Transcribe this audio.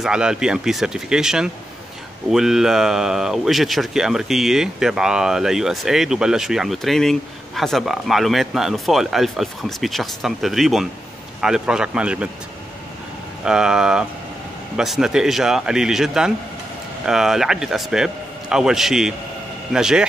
على ال PMP certification، واجت شركة أمريكية تابعه ل USAID وبلشوا يعملوا training. حسب معلوماتنا انه فوق ال 1000 1500 شخص تم تدريبهم على ال project management، بس نتائجها قليله جدا لعدة أسباب. أول شيء نجاح.